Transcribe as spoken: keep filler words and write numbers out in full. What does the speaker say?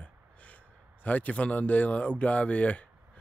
Het hartje van Andela, ook daar weer.